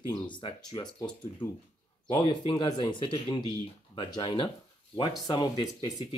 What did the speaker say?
Things that you are supposed to do while your fingers are inserted in the vagina. What some of the specific